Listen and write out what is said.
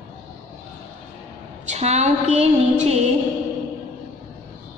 छांव के नीचे।